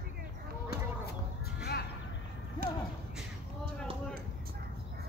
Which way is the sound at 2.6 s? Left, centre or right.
Right.